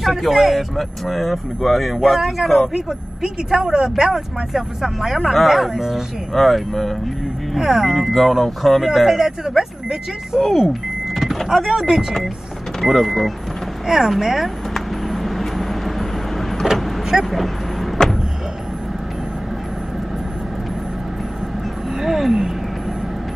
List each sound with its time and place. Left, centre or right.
0.1 s speech: centre
5.3 s speech: centre
6.3 s speech: centre
7.5 s speech: centre
7.8 s speech: centre
8.8 s speech: centre
10.4 s vehicle: centre
11.4 s speech: centre
12.8 s speech: centre
13.8 s speech: centre
14.7 s vehicle: centre
18.0 s a sound: centre
22.0 s speech: centre